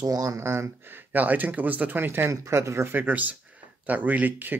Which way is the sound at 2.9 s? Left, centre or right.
Right.